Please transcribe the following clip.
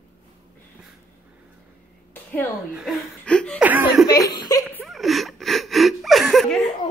Kill you. Clickbait.